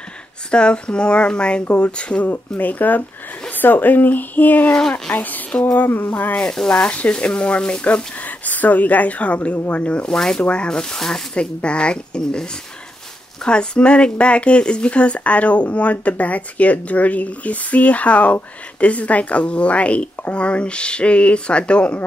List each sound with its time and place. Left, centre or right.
0.5 s speech: centre
2.3 s speech: left
4.7 s speech: centre
5.1 s speech: left
6.5 s speech: centre
6.8 s speech: left
10.1 s speech: centre
11.3 s speech: left